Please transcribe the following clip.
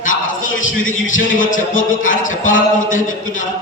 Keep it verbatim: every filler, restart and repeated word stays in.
నా పర్సనల్ విషయం ఇది. ఈ విషయం ఎవరు చెప్పొద్దు, కానీ చెప్పాలనుకున్న ఉద్దేశం చెప్తున్నాను.